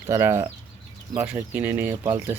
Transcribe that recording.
তারা বাসায় কিনে নিয়ে পালতে।